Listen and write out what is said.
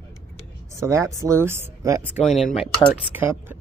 So that's loose. That's going in my parts cup.